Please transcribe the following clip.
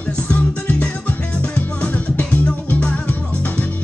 There's something here for everyone, and there ain't no right or wrong.